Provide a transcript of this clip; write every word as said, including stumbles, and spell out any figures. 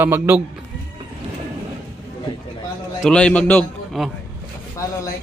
Magdog. Tulay Magdog. Oh. Follow, like.